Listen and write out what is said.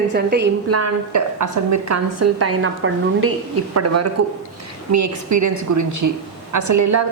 అంటే ఇంప్లాంట్ అసలు మీరు కన్సల్ట్ అయినప్పటి నుండి ఇప్పటి వరకు మీ ఎక్స్పీరియన్స్ గురించి, అసలు ఎలా.